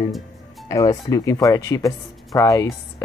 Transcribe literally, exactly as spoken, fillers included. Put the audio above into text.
I was looking for a cheapest price.